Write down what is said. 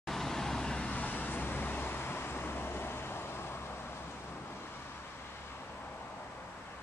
(no speech)